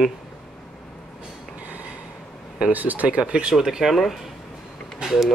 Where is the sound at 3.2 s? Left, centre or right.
Centre.